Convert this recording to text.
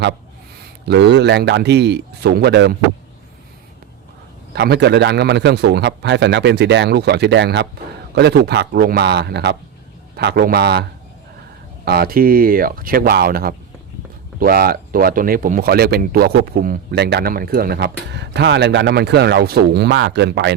ครับ หรือแรงดันที่สูงกว่าเดิม ทำให้เกิดแรงดันน้ำมันเครื่องสูงครับให้สัญลักษณ์เป็นสีแดงลูกศรสีแดงครับ ก็จะถูกผลักลงมานะครับ ผลักลงมา ที่ check valve นะครับ ตัวนี้ผมขอเรียกเป็นตัวควบคุมแรงดันน้ำมันเครื่องนะครับ ถ้าแรงดันน้ำมันเครื่องเราสูงมากเกินไป